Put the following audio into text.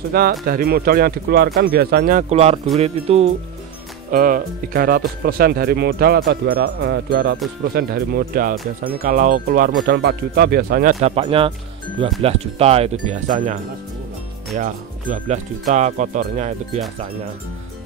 Maksudnya dari modal yang dikeluarkan biasanya keluar duit itu 300% dari modal atau 200% dari modal. Biasanya kalau keluar modal 4 juta biasanya dapatnya 12 juta itu biasanya. Ya, 12 juta kotornya itu biasanya.